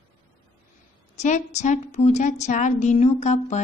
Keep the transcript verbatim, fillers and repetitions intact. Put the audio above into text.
चैत छठ पूजा चार दिनों का पर्व।